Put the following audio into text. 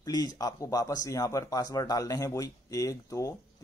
Please आपको वापस से यहाँ पर पासवर्ड डालने हैं वही 1 2।